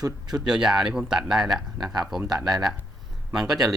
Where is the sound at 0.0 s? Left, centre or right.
Right.